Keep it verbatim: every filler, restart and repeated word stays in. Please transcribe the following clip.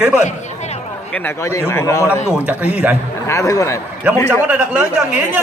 Kế bên. Cái này coi trên mạng quần không có nắm cái quần chặt cái gì vậy? Anh há thấy con này. Dạ một tràng pháo tay thật lớn cho Nghĩa Nhân.